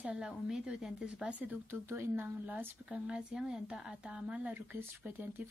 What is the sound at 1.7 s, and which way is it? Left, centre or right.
Speech, right.